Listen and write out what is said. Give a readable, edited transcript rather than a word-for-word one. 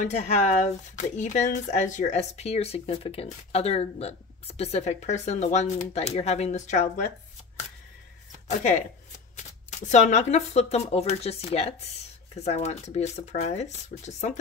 To have the Evens as your SP, or significant other specific person, the one that you're having this child with. Okay, so I'm not going to flip them over just yet because I want it to be a surprise, which is something.